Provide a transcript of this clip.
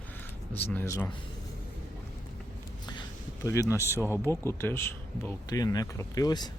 знизу. Відповідно, з цього боку теж болти не крутились.